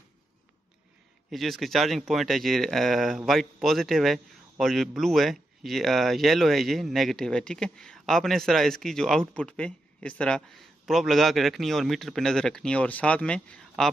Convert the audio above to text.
ये जो इसके चार्जिंग पॉइंट है ये वाइट पॉजिटिव है और जो ब्लू है ये येलो है, ये नेगेटिव है, ठीक है। आपने इस तरह इसकी जो आउटपुट पे इस तरह प्रोब लगा के रखनी है और मीटर पे नज़र रखनी है और साथ में आप।